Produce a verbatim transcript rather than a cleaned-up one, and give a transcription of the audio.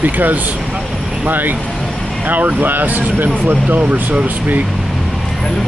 Because my hourglass has been flipped over, so to speak.